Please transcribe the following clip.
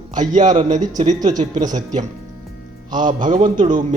అయ్యారన్నది చరిత్ర చెప్పిన సత్యం. ఆ భగవంతుడు.